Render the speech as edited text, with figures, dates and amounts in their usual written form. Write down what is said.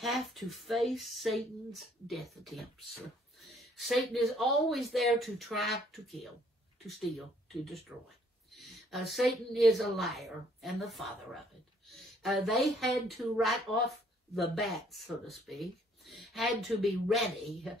Have to face Satan's death attempts. Satan is always there to try to kill, to steal, to destroy. Satan is a liar and the father of it. They had to right off the bat, so to speak, had to be ready.